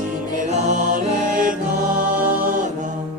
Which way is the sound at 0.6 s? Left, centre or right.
Right.